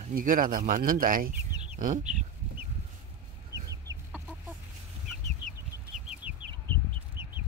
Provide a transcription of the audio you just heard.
이거라다 맞는다. 응?